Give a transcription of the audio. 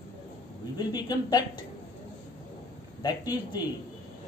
We will become that. That is the